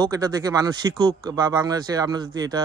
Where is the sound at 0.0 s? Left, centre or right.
Centre.